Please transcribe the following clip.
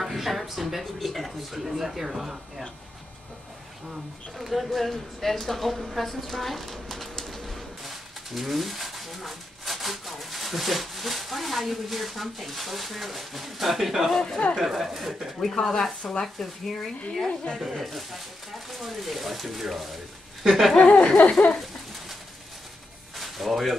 Sharps in Bedford is a good place to eat. We eat there a lot. Yeah. So we're gonna go in, Daddy's gonna open presents, Ryan? Hmm? Never mind. Keep going. It's funny how you can hear something so clearly. I know. We call that selective hearing. Yes, that is. That's exactly what it is. I can hear all right. Oh, yeah.